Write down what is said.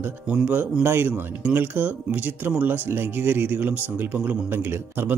മുൻപ് ഉണ്ടായിരുന്നതിന്. നിങ്ങൾക്ക് വിചിത്രമുള്ള ലൈംഗിക രീതികളും സങ്കല്പങ്ങളും ഉണ്ടെങ്കിൽ നിർബന്ധ.